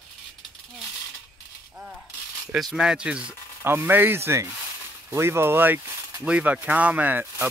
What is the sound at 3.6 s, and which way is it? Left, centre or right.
Speech, right.